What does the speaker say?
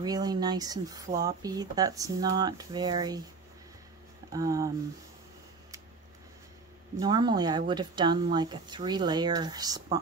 Really nice and floppy. That's not very, normally I would have done like a 3-layer